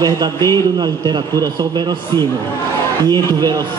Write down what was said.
Verdadeiro na literatura é só o verossímil. E entre o verossímil